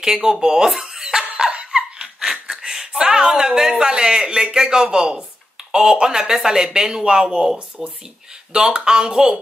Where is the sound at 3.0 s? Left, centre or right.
Centre.